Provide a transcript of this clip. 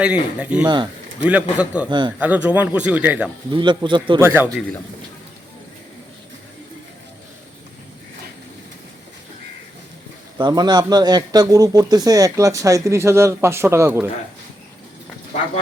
নাকি? না। 2,75,000। হ্যাঁ। আর তো জমান করছি ওইটাই দাম। 2,75,000। বা যাও, দিয়ে দিলাম। তার মানে আপনার একটা গরু পড়তেছে 1,37,500 টাকা করে। হ্যাঁ।